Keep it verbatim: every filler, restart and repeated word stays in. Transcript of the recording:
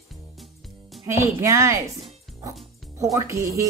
Hey guys, Porky here.